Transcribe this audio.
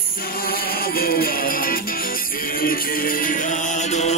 Zawołaj z wielkiej radości.